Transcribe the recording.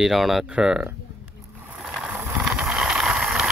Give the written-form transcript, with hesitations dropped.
Rana Kerr.